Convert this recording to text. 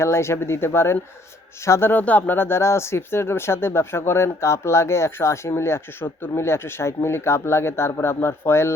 খেলনা হিসেবে দিতে পারেন। সাধারণত আপনারা যারা চিপসের সাথে ব্যবসা করেন, কাপ লাগে 180 মিলি, 170 মিলি, 160 মিলি কাপ লাগে, তারপরে আপনার ফয়েল।